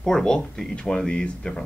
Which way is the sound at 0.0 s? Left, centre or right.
Centre.